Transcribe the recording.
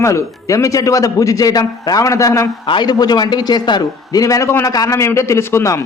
జమ్మి చెట్టు వద్ద పూజ చేయటం, రావణ దహనం, ఆయుధ పూజ వంటివి చేస్తారు. దీని వెనుక ఉన్న కారణం ఏమిటో తెలుసుకుందాం.